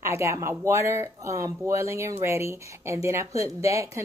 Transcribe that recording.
I got my water boiling and ready, and then I put that